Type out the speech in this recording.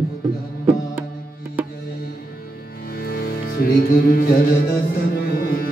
Hanuman ki jai. Shri Guru Charan Saroj.